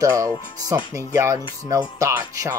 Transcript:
Though, something y'all need to know, thought y'all.